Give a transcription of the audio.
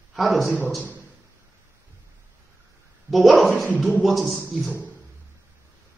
How does it hurt you? But what if you do what is evil?